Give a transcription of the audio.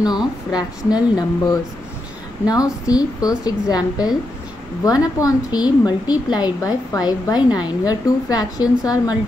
Of fractional numbers. Now see first example, 1 upon 3 multiplied by 5 by 9. Here two fractions are